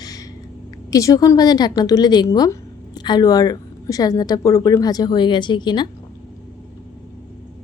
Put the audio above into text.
কিছুক্ষণ বাদে ঢাকনা তুলে দেখব আলু আর সজনাটা পুরোপুরি ভাজা হয়ে গেছে কিনা।